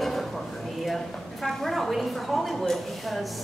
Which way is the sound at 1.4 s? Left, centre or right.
Centre.